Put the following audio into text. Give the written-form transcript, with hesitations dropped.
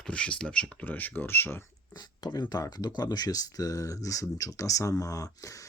Któreś jest lepsze, któreś gorsze. Powiem tak, dokładność jest zasadniczo ta sama.